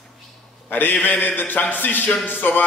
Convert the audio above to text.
That even in the transitions of our